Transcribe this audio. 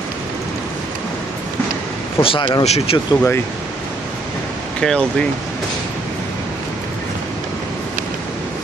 Forse la conosci più tu che KLD.